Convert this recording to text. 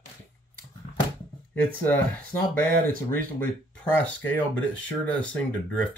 It's not bad. It's a reasonably priced scale, but it sure does seem to drift.